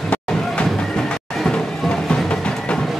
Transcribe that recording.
(no speech)